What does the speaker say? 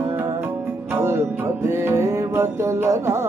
అల్పదేవతల.